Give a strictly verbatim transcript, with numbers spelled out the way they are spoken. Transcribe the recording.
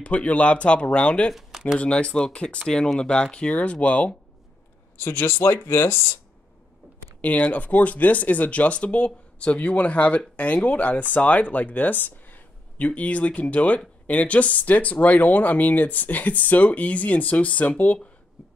Put your laptop around it. And there's a nice little kickstand on the back here as well. So just like this. And of course, this is adjustable. So if you wanna have it angled at a side like this, you easily can do it. And it just sticks right on. I mean, it's, it's so easy and so simple.